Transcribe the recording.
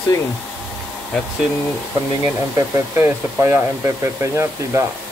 Heatsink pendingin MPPT supaya MPPT-nya tidak